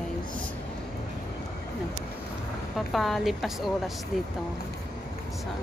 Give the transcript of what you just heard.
Guys. No. Papalipas oras dito sa